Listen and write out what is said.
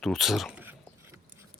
Туцер.